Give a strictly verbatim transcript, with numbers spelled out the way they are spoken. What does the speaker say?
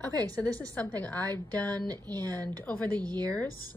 Okay, so this is something I've done, and over the years,